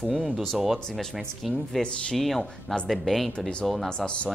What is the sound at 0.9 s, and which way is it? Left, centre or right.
Speech, centre.